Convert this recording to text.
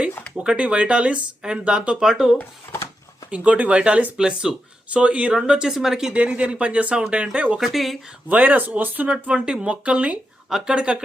ఒకటి Vitalis and దాంతోపాటు ఇంకోటి Vitalis plus. So ఈ రెండు వచ్చేసి మనకి దేనికి దేనికి పనిచేస్తూ ఉంటాయంటే, ఒకటి వైరస్ వస్తున్నటువంటి మొక్కల్ని అక్కడికక్కడ.